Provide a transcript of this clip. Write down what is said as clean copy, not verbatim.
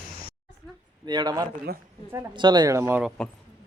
येडा मारतात ना, चला येडा मारू आपण.